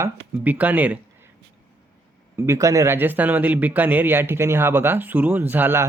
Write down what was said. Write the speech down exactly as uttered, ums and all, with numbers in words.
बिकानेर बिकानेर राजस्थानमधील बिकानेर या ठिकाणी हा बघा सुरू झाला.